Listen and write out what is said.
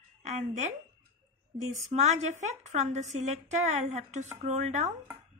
And then the smudge effect from the selector, I'll have to scroll down.